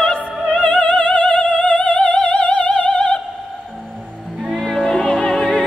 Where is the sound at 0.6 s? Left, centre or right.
Left.